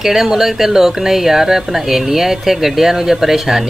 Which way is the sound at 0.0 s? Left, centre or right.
Centre.